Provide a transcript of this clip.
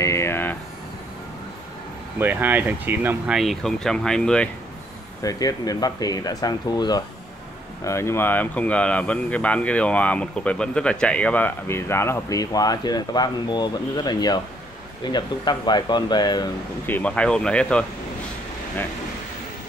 12 tháng 9 năm 2020. Thời tiết miền Bắc thì đã sang thu rồi. Nhưng mà em không ngờ là vẫn cái bán cái điều hòa một cục này vẫn rất là chạy các bác ạ, vì giá nó hợp lý quá chứ nên các bác mua vẫn rất là nhiều. Cứ nhập túc tắc vài con về cũng chỉ 1-2 hôm là hết thôi. Đấy.